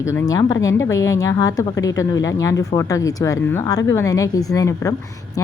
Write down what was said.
ഞാൻ പറഞ്ഞു, എന്റെ പയ്യെ ഞാൻ ഹാത്ത് പക്കടിയിട്ടൊന്നുമില്ല, ഞാനൊരു ഫോട്ടോ കീച്ചുമായിരുന്നു. അറബി വന്ന് എന്നെ കീച്ചുന്നതിനപ്പുറം.